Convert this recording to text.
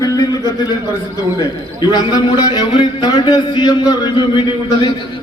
బిల్డింగ్లు గతి లేని పరిస్థితి ఉండే. ఇప్పుడు అందరం కూడా every third day CM గారు రివ్యూ మీటింగ్ ఉంటుంది.